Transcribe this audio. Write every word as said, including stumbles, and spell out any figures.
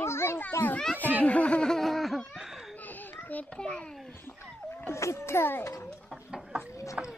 Getai. Getai.